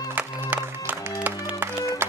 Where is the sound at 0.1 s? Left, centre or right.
Right.